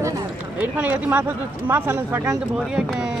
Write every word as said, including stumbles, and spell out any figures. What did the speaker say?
Ήρθανε γιατί μάθανε, μάθανε ότι θα κάνετε πορεία και.